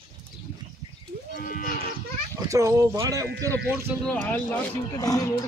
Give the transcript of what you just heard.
अच्छा, वो बाड़े उठे रो पोर्शन रो हाल लाग सी उठे डाली रोड।